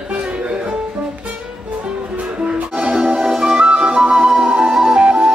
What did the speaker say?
(no speech)